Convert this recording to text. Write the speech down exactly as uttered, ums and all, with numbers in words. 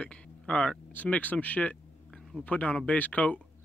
All right, let's mix some shit. We'll put down a base coat.